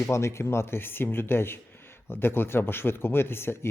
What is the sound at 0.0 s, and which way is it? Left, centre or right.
Speech, left.